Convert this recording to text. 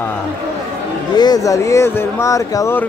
10-10 el marcador.